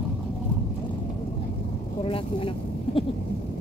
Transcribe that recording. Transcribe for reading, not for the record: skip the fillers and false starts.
Puro laking anak.